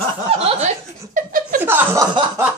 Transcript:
Fuck.